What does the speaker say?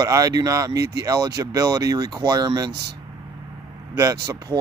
But I do not meet the eligibility requirements that support.